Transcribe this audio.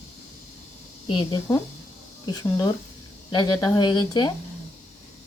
এই দেখুন কি সুন্দর লেজাটা হয়ে গেছে।